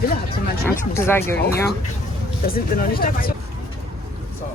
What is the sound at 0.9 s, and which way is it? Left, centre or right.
Speech, centre.